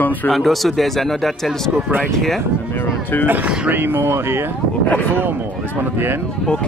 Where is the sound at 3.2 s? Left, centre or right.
Right.